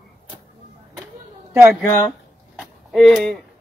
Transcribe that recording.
Taga. E.